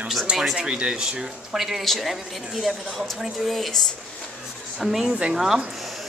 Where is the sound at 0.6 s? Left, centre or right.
Right; by 3.8 s centre.